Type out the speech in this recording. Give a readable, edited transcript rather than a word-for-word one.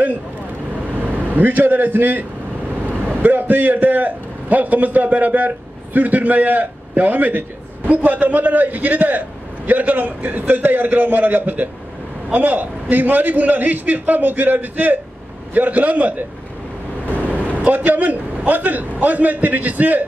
Mücadelesini bıraktığı yerde halkımızla beraber sürdürmeye devam edeceğiz. Bu patlamalarla ilgili de sözde yargılanmalar yapıldı. Ama ihmali bulunan hiçbir kamu görevlisi yargılanmadı. Katliamın asıl azmettiricisi.